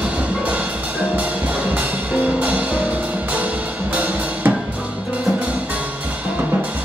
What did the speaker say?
(no speech)